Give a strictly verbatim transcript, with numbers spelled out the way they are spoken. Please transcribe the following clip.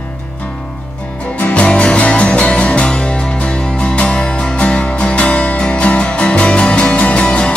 (no speech)